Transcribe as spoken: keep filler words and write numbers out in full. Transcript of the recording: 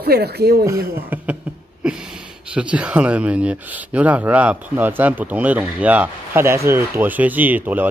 坏的很，我跟你说。是这样的，美女，有啥事啊？碰到咱不懂的东西啊，还得是多学习多了。